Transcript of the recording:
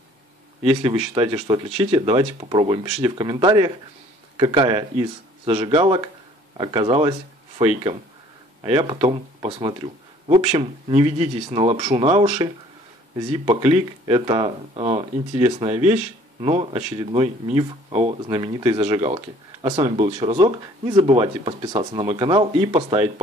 Если вы считаете, что отличите, давайте попробуем. Пишите в комментариях, какая из зажигалок оказалась фейком. А я потом посмотрю. В общем, не ведитесь на лапшу на уши. Zippo Click — это интересная вещь, но очередной миф о знаменитой зажигалке. А с вами был еще разок. Не забывайте подписаться на мой канал и поставить